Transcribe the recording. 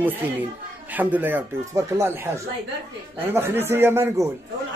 المسلمين. الحمد لله يا ربي وتبارك الله على الحاجة. الله يبارك فيك. أنا ما خليت هي ما نقول.